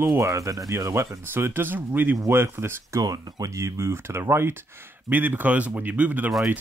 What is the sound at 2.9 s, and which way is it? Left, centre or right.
Speech, right.